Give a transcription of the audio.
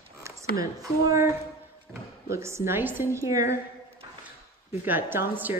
Cement floor, looks nice in here. We've got downstairs.